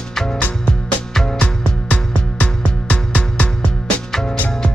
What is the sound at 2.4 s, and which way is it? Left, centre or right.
Music, left.